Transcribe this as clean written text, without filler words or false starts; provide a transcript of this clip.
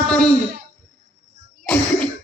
परी।